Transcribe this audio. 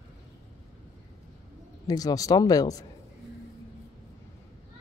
Liket wol in standbyld.